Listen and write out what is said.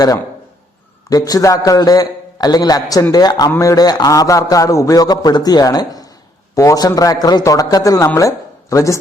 പകരം രക്ഷിതാക്കളുടെ അല്ലെങ്കിൽ അച്ഛന്റെ അമ്മയുടെ ആധാർ കാർഡ് ഉപയോഗപ്പെടുത്തിയാണ് പോഷൻ ട്രാക്കറിൽ തുടക്കത്തിൽ നമ്മൾ രജിസ്റ്റർ.